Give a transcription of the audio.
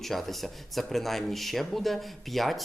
Це принаймні ще буде 5.